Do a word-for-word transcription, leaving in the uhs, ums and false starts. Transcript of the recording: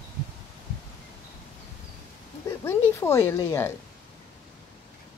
A bit windy for you, Leo.